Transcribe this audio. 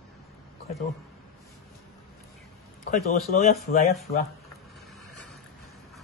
快走！快走，石头要死啊，要死啊！